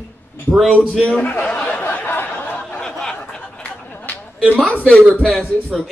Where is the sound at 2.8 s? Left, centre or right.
Centre.